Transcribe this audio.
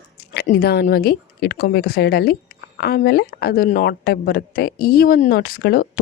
ನಿಧಾನವಾಗಿ ಇಟ್ಕೊಬೇಕು ಸೈಡಲ್ಲಿ. ಆಮೇಲೆ ಅದು not type ಬರುತ್ತೆ. ಈ ಒಂದು ನಾಟ್ಸ್ಗಳು.